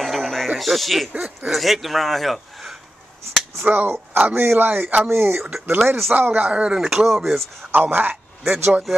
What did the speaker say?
Do, man. Shit. It's hectic around here. So, I mean, the latest song I heard in the club is I'm Hot. That joint there.